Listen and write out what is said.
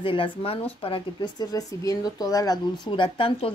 De las manos para que tú estés recibiendo toda la dulzura, tanto